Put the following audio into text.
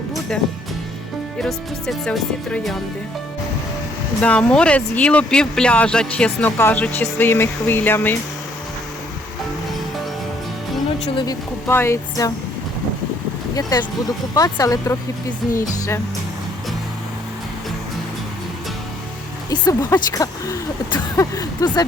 Буде і розпустяться усі троянди. Да, море з'їло пів пляжа, чесно кажучи, своїми хвилями. Ну, чоловік купається. Я теж буду купатися, але трохи пізніше. І собачка то.